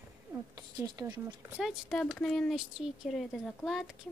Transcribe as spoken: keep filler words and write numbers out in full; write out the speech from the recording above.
Вот здесь тоже можно писать, это обыкновенные стикеры, это закладки.